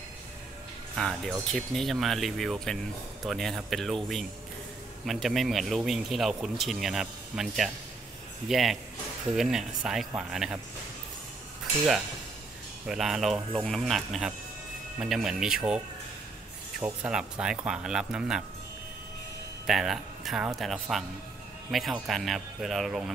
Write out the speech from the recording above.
เดี๋ยวคลิปนี้จะมารีวิวเป็นตัวนี้ครับเป็นลู่วิ่ง มันจะไม่เหมือนลู่วิ่งที่เราคุ้นชินกันครับ มันจะแยกพื้นเนี่ยซ้ายขวานะครับ เพื่อเวลาเราลงน้ำหนักนะครับ มันจะเหมือนมีโช้คสลับซ้ายขวารับน้ำหนัก แต่ละเท้าแต่ละฝั่งไม่เท่ากันนะครับ เวลาเราลงน้ำ